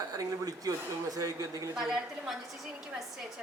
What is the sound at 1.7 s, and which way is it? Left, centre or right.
Speech, centre.